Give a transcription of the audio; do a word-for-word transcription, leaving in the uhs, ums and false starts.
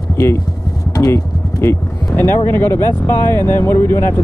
Yeet, yeet, yeet. And now we're gonna go to Best Buy, and then what are we doing after